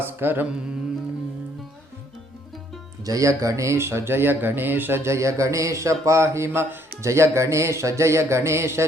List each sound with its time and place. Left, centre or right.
0.0 s mantra: right
3.0 s speech: right